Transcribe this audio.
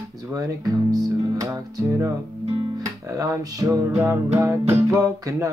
'Cause when it comes to acting up, and I'm sure I write the book and.